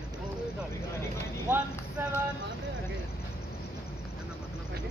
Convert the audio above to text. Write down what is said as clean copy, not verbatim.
1-7.